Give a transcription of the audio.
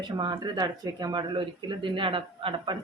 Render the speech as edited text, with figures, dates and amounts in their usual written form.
ശേഷം മാത്രമേ ഇത് അടച്ചു വെക്കാൻ പാടുള്ളൂ. ഒരിക്കലും ഇതിന്റെ അടപ്പടച്ച്.